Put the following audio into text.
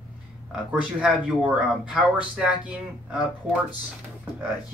Of course, you have your power stacking ports.